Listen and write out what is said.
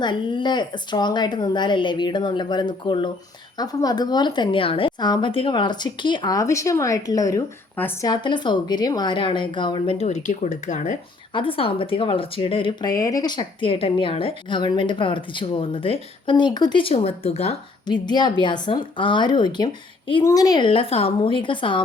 നല്ല സ്ട്രോങ് ആയിട്ട് നിന്നാലല്ലേ വീട് നല്ലപോലെ നിൽക്കുകയുള്ളൂ. അപ്പം അതുപോലെ തന്നെയാണ് സാമ്പത്തിക വളർച്ചയ്ക്ക് ആവശ്യമായിട്ടുള്ള ഒരു പശ്ചാത്തല സൗകര്യം ആരാണ്? ഗവൺമെൻറ് ഒരുക്കി കൊടുക്കുകയാണ്. അത് സാമ്പത്തിക വളർച്ചയുടെ ഒരു പ്രേരക ശക്തിയായിട്ട് തന്നെയാണ് ഗവൺമെൻറ് പ്രവർത്തിച്ചു പോകുന്നത്. അപ്പം നികുതി ചുമത്തുക, വിദ്യാഭ്യാസം, ആരോഗ്യം ഇങ്ങനെയുള്ള സാമൂഹിക